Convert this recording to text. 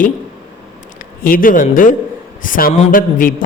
இது வந்து சம்பத்.